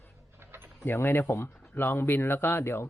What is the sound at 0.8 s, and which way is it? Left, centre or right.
Speech, left.